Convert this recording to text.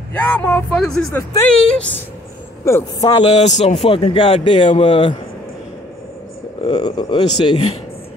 Y'all motherfuckers is the thieves. Look, follow us on fucking goddamn, let's see.